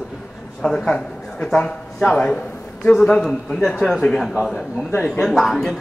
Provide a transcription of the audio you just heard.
他在看这张下来，就是那种人家教学水平很高的，我们这里边打边。